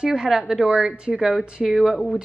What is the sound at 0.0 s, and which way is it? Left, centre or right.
A woman's voice, centre.